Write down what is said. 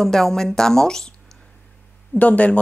Donde aumentamos, donde el